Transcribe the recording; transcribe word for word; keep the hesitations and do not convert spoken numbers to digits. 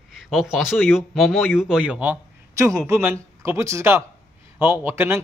哦，华树油、某某油都有哦，政府部门我不知道，哦，我跟人。